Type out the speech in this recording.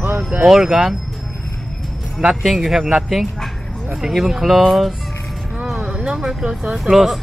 All gone. All gone. Nothing. You have nothing. Nothing. Even clothes. Oh, no more clothes also. Clothes.